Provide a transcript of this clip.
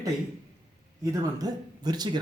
இது வந்து விருச்சிக.